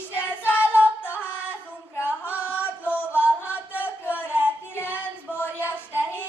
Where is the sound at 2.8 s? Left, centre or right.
Left.